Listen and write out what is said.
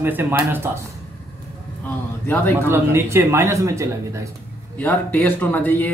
में से -10। हाँ, ज्यादा ही मतलब नीचे माइनस में चला गया था इसमें। यार टेस्ट होना चाहिए।